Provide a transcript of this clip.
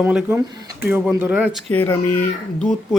আসসালামু আলাইকুম প্রিয় বন্ধুরা, আজকের আমি দুধ।